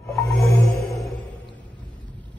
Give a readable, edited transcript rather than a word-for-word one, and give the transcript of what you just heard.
(no speech)